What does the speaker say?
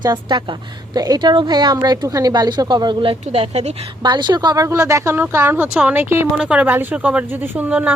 টাকা। তো এটারও ভাইয়া আমরা একটুখানি বালিশের কভারগুলো একটু দেখা দিই। বালিশের কভারগুলো দেখানোর কারণ হচ্ছে অনেকেই মনে করে বালিশের কভার যদি সুন্দর না